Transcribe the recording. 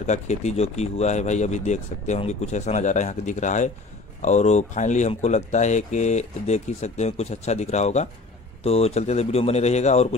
का खेती जो कि हुआ है भाई, अभी देख सकते होंगे कुछ ऐसा नज़ारा यहाँ का दिख रहा है। और फाइनली हमको लगता है कि देख ही सकते हैं कुछ अच्छा दिख रहा होगा। तो चलते चलते वीडियो बने रहिएगा और कुछ।